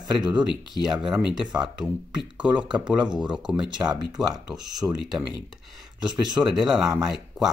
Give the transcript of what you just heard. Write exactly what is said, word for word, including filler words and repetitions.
Alfredo Doricchi ha veramente fatto un piccolo capolavoro come ci ha abituato solitamente. Lo spessore della lama è quattro.